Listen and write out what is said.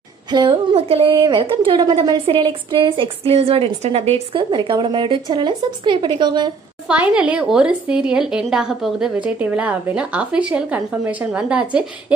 Hello மக்களே, welcome to நம்ம Tamil serial express. Exclusive and instant அப்டேட்ஸ்க்கு மறக்காம நம்ம யூடியூப் சேனலை சப்ஸ்கிரைப் பண்ணிக்கோங்க. ஃபைனலி ஒரு சீரியல் எண்ட் ஆக போகுது விஜய் டிவில அப்படின்னு அஃபிஷியல் கன்ஃபர்மேஷன் வந்தாச்சு.